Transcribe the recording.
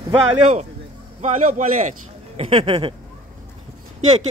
Valeu! Valeu, Bolete! E aí,